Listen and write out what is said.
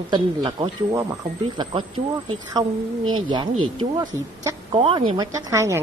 Tin là có Chúa mà không biết là có Chúa hay không, nghe giảng về Chúa thì chắc có, nhưng mà chắc 2.000.